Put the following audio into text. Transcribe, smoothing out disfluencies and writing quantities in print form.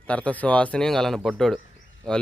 తర్వాత సుహాసిని అలానే బొడ్డోడు.